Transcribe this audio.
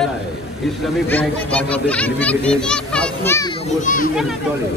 ইসলামী bank Bangladesh লিমিটেডের 67 নম্বর দলে।